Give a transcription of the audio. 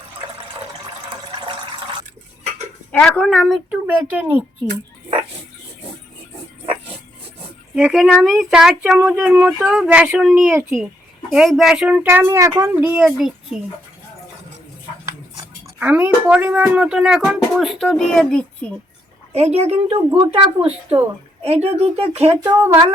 এখন আমি একটু বেটে নিচ্ছি। এখানে আমি 4 চামচের মতো বেসন নিয়েছি। এই বেসনটা আমি এখন দিয়ে দিচ্ছি। আমি পরিমাণ মতন এখন পোস্ত দিয়ে দিচ্ছি। এটা কিন্তু গোটা পোস্ত, এটা দিতে খেতেও ভালো।